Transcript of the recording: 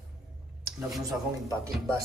Donc nous avons une partie basse.